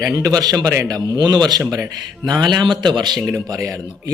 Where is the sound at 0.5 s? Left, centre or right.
Right.